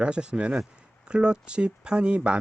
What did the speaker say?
하셨으면은 클러치 판이